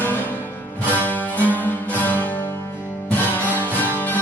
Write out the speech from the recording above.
(no speech)